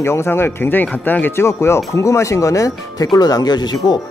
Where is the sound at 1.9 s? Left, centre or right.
Left.